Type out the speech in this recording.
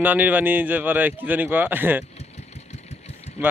নানির বাণী যে পারে কি জানি কয়।